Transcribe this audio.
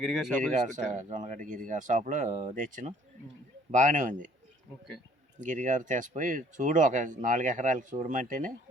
గిరిగారి షాప్లో గిరిగారు తీసుకొచ్చారు. జొన్నగడ్డ గిరిగారి షాప్లో తెచ్చాను. బాగానే ఉంది. ఓకే. గిరిగారు తెసిపోయి చూడు, ఒక 4 ఎకరాలకు చూడమంటేనే.